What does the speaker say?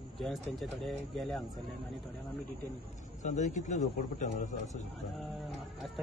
Gents तेंचे थोडे गेले हांगसरल्यान आनी थोड्यांक आमी डिटेन केले. अंदाजे कितले झोपडपट्टी हांगा आसूं शकता? आतां.